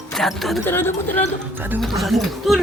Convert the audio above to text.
Sarado, sarado mo, sarado. Sarado mo, sarado mo. Tol.